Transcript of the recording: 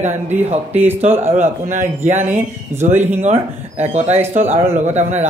গান্ধী শক্তি স্থল আৰু আপোনাৰ জ্ঞানী জৈল সিঙৰ একতা স্থল আৰু লগতে আপোনাৰ।